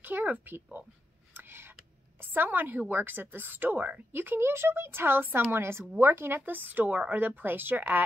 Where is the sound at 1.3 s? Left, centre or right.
Right.